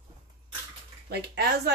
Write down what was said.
Like as